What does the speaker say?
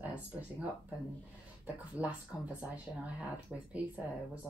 splitting up, and the last conversation I had with Peter was